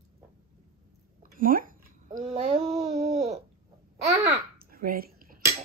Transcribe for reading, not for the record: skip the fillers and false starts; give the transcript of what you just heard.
More? Ready?